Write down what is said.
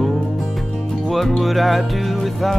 What would I do without?